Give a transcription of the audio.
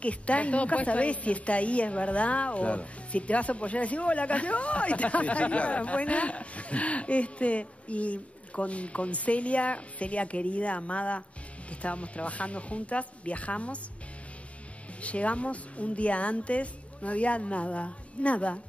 Que está y nunca sabés si está ahí, es verdad, o si te vas a apoyar y decís, hola, casi, ¡ay! Está ahí, buena. Y con Celia, Celia querida, amada, que estábamos trabajando juntas, viajamos, llegamos un día antes, no había nada, nada.